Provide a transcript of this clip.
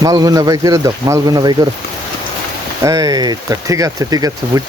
মালগুনা by করে দাও, মালগুনা by করো। এই তো ঠিক আছে, ঠিক আছে।